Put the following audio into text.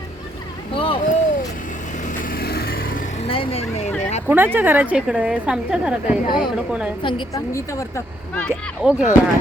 नाही नाही नाही नाही. कुणाच्या घराच्या इकडे आहे? आमच्या घराच्या इकडे. इकडं कोण आहे? संगीता. संगीता वर्तक. ओके, हा.